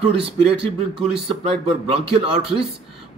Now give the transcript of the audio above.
To respiratory bronchiole is supplied by bronchial arteries.